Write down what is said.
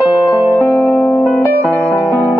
(no speech)